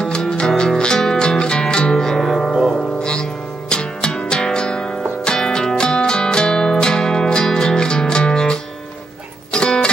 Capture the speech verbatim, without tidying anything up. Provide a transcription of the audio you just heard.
Boom.